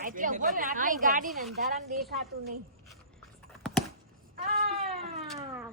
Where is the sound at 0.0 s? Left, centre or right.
Right.